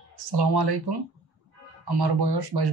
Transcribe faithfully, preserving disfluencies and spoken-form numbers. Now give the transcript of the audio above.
আসসালামু আলাইকুম। আমার বয়স বাইশ।